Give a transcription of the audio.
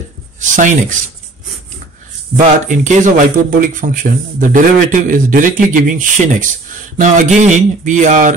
sin x. But in case of hyperbolic function, the derivative is directly giving sinh x. Now again, we are